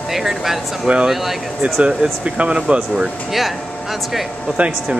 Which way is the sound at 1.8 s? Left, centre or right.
Right.